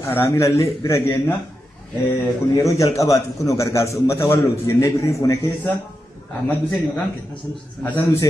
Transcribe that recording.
Haraamilallee bira geenna. Kun yeroo jalqabaatiif kunoo gargaarsa uummata Wallooti jennee birrii fuune keessa Ahmad Hussein maqaan kee? Hasan Hussein.